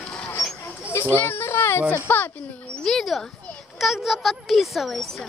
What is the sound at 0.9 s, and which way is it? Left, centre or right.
A child's voice, left.